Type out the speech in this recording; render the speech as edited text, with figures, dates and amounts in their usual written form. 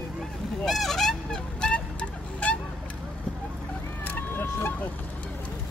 Tout droit. Cherche le propre.